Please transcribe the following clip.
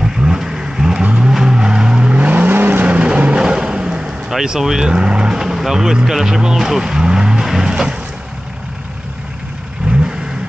Ah, il s'envoie. La roue elle se cale à chaque fois dans le trou.